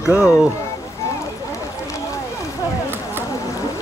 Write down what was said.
Go.